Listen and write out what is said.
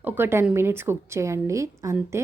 ఒక 10 minutes cook చేయండి, అంతే.